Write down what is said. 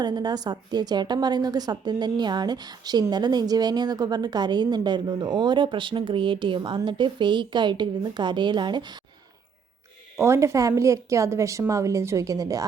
പറയുന്നുണ്ട്, ആ സത്യം ചേട്ടൻ പറയുന്നതൊക്കെ സത്യം തന്നെയാണ്, പക്ഷെ ഇന്നലെ നെഞ്ചുവേദനയെന്നൊക്കെ പറഞ്ഞ് കരയുന്നുണ്ടായിരുന്നു. ഓരോ പ്രശ്നം ക്രിയേറ്റ് ചെയ്യും, എന്നിട്ട് ഫേക്കായിട്ട് ഇരുന്ന് കരയലാണ്. ഓൻ്റെ ഫാമിലിയൊക്കെ അത് വിഷമാവില്ലെന്ന് ചോദിക്കുന്നുണ്ട്.